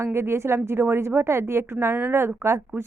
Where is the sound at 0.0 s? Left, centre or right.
Right.